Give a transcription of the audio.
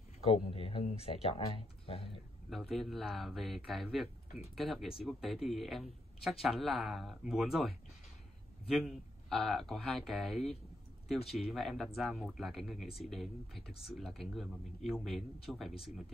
Cùng thì Hưng sẽ chọn ai? Và Đầu tiên là về cái việc kết hợp nghệ sĩ quốc tế thì em chắc chắn là muốn rồi. Nhưng có hai cái tiêu chí mà em đặt ra, một là cái người nghệ sĩ đến phải thực sự là cái người mà mình yêu mến chứ không phải vì sự nổi tiếng.